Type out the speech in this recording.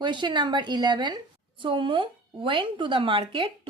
Question number 11, Somu went to the market.